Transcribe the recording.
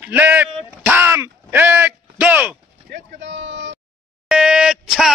Left, थांब, 1 2.